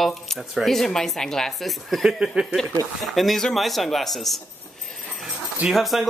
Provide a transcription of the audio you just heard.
That's right. These are my sunglasses. And these are my sunglasses. Do you have sunglasses?